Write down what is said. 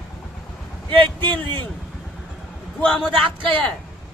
এই তিন রিং গুয়ার মধ্যে আটকায়।